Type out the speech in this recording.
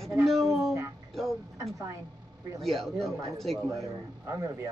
No, I'm fine, really. Yeah, I'll take my own. I'm gonna be.